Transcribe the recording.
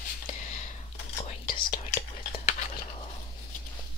I'm going to start with a little.